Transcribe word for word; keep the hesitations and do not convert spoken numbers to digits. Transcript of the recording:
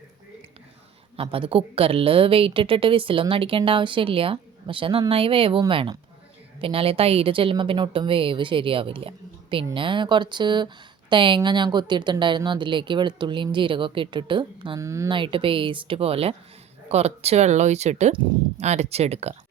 അപ്പോൾ അത് കുക്കറിൽ വെയിറ്റ് ഇട്ടിട്ട് വിസിലൊന്നും അടിക്കേണ്ട ആവശ്യമില്ല. പക്ഷെ നന്നായി വേവും വേണം. പിന്നെ അല്ലെങ്കിൽ തൈര് ചെല്ലുമ്പോൾ പിന്നെ ഒട്ടും വേവ് ശരിയാവില്ല. പിന്നെ കുറച്ച് തേങ്ങ ഞാൻ കൊത്തിയെടുത്തിട്ടുണ്ടായിരുന്നു. അതിലേക്ക് വെളുത്തുള്ളിയും ജീരകമൊക്കെ ഇട്ടിട്ട് നന്നായിട്ട് പേസ്റ്റ് പോലെ കുറച്ച് വെള്ളം ഒഴിച്ചിട്ട് അരച്ചെടുക്കുക.